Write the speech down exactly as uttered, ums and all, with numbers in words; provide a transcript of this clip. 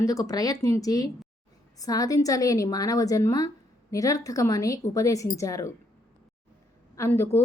అందుకు ప్రయత్నించి సాధించలేని మానవ జన్మ నిరర్థకమని ఉపదేశించారు. అందుకు.